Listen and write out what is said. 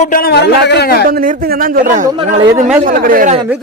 எல்லாத்தையும் கூட்டு வந்து நிறுத்துங்க தான் சொல்றேன். உங்களை எதுவுமே சொல்ல கிடையாது.